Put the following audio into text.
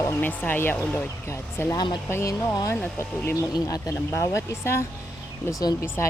Ang Messiah, O Lord God. Salamat, Panginoon, at patuloy mong ingatan ang bawat isa. Luzon, Visayas,